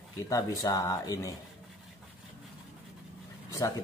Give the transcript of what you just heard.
Kita bisa ini, bisa kita.